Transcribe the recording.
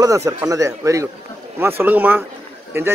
அவ்வளோதான் சார் பண்ணதே. Very good. அம்மா சொல்லுங்கம்மா. என்ஜாய்.